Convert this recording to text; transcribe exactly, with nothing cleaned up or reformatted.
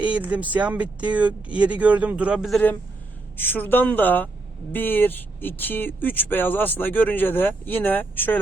Eğildim, siyahın bittiği yeri gördüm, durabilirim. Şuradan da bir, iki, üç beyaz aslında görünce de yine şöyle.